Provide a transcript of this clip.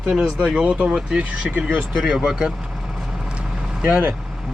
Baktığınızda yol otomatiği şu şekil gösteriyor, bakın. Yani.